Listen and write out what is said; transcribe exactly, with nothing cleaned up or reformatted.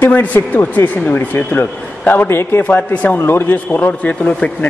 Ultimate శక్తి వచ్చేసింది వీడి చేతిలోకి. కాబట్టి AK forty seven load చేసి కుర్రోడు చేతిలో పెట్టిన.